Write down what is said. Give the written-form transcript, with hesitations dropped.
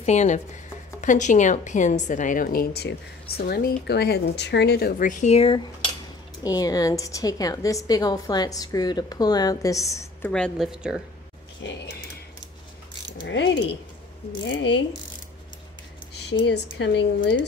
Fan of punching out pins that I don't need to. So let me go ahead and turn it over here and take out this big old flat screw to pull out this threadlifter. Okay. Alrighty. Yay. She is coming loose.